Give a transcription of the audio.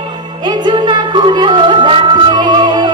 ए जुन कुर्यो रातले।